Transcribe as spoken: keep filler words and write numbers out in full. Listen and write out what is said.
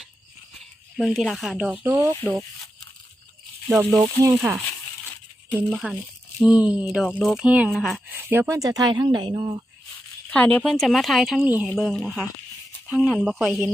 เบิ่งทีละค่ะ ดอกโดกดก ดอกโดกแห้งค่ะ เห็นบ่คะนี่ดอกโดกแห้งนะคะ เดี๋ยวเพื่อนจะทายทั้งใดเนาะ ค่ะ เดี๋ยวเพื่อนจะมาทายทั้งนี้ให้เบิ่งนะคะ ทั้งนั้นบ่ค่อยเห็น